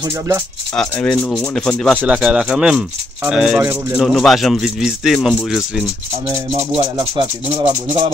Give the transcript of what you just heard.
Dyab la. Ah, enben nou konnen fò n te pase lakay la kanmenm. Ah, men nou pa gen pwoblèm, non. Nou pa janm vin vizite Manbo Josline. Ah, men manbo a la, l ap frape. Bon, nou kapab wè, nou kapab.